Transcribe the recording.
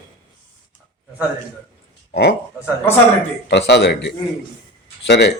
ప్రసాద్ రెడ్డి. ప్రసాద్ రెడ్డి. సరే.